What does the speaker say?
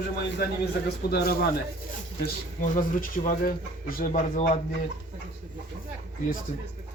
Moim zdaniem jest zagospodarowane. Też można zwrócić uwagę, że bardzo ładnie jest.